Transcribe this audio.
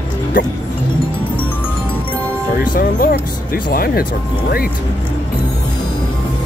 Go. 37 bucks. These line hits are great.